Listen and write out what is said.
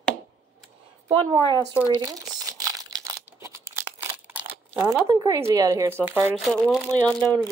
One more Astral Radiance. Nothing crazy out of here so far, just that lonely Unown